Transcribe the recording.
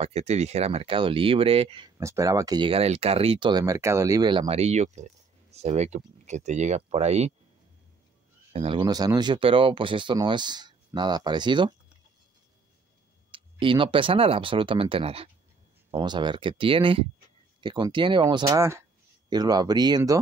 paquete dijera Mercado Libre. Me esperaba que llegara el carrito de Mercado Libre, el amarillo que se ve que te llega por ahí en algunos anuncios, pero pues esto no es nada parecido. Y no pesa nada, absolutamente nada. Vamos a ver qué tiene, qué contiene. Vamos a irlo abriendo.